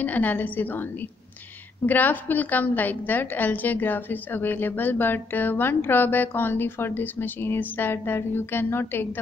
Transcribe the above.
Analysis only. Graph will come like that. LJ graph is available, but one drawback only for this machine is that you cannot take the